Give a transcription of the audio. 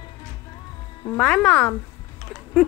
My mom.